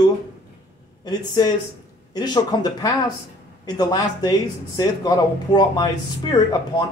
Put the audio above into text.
And it says, "And it shall come to pass in the last days, saith God, I will pour out my spirit upon